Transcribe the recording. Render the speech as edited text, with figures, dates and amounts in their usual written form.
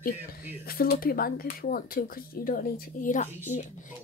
You fill up your bank if you want to, because you don't need to. You don't.